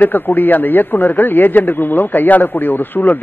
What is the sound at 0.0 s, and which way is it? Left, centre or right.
A man's voice, left.